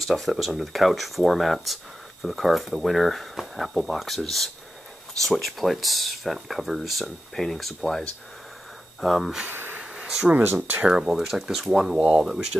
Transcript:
Stuff that was under the couch, floor mats for the car for the winter, apple boxes, switch plates, vent covers, and painting supplies. This room isn't terrible. There's like this one wall that was just